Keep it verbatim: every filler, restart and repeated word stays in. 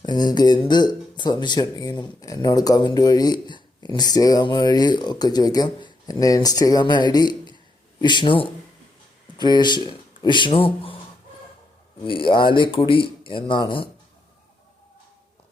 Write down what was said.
നിങ്ങൾക്ക് എന്ത് സംശയം ഉണ്ടെങ്കിലും എന്നോട് കമൻറ്റ് വഴി, ഇൻസ്റ്റാഗ്രാം വഴി ഒക്കെ ചോദിക്കാം. എന്റെ Instagram I D Vishnu creation, Vishnu Alakudi എന്നാണ്.